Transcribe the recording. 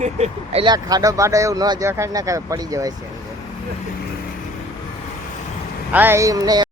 એટલે ખાડો બાડો એવું ન દેખાય ને, પડી જવાય છે અંદર. હા, એમ નહીં.